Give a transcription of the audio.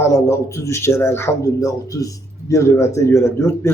33 kere, elhamdülillah 30, bir rivayete göre 4, bir